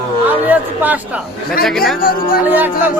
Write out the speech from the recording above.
আমি আছি পাঁচটা। বেচা কিনা? খালি একটা।